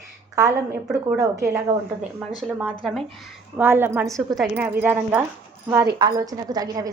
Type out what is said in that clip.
కాలం ఎప్పుడు కూడా ఒకేలాగా ఉంటుంది. మనుషులు మాత్రమే వాళ్ళ మనసుకు తగిన విధానంగా, వారి ఆలోచనకు తగిన.